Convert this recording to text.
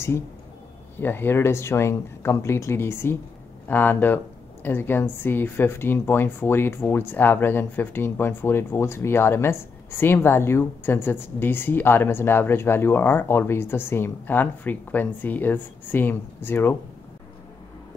Yeah, here it is showing completely DC, and as you can see, 15.48 volts average and 15.48 volts VRMS. Same value, since it's DC, RMS and average value are always the same, and frequency is same, 0.